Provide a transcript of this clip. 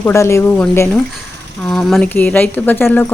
కూడా లేవు, వండాను. మనకి రైతు బజార్లో.